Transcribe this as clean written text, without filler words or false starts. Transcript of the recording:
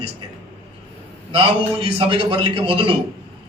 ನಾವು ಈ ಸಭೆಗೆ ಬರಲಿಕ್ಕೆ ಮೊದಲು.